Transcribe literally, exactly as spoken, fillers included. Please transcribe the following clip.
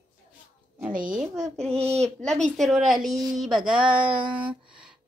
अरे बापरे, आपला बिस्तर वर आली बघा.